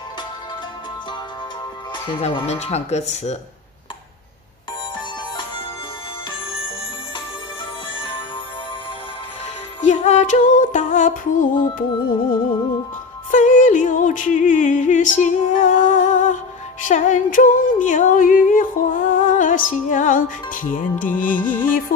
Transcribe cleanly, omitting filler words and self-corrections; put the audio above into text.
现在我们唱歌词。亚洲大瀑布飞流直下，山中鸟语花香，天地一。